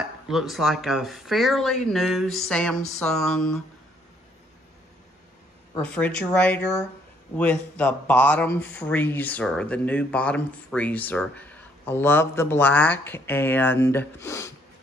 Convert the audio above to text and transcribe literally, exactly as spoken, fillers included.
Looks like a fairly new Samsung refrigerator with the bottom freezer, the new bottom freezer. I love the black, and